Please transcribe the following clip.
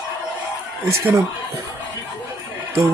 It's gonna. The